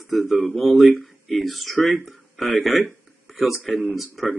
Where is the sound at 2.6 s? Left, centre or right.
Centre.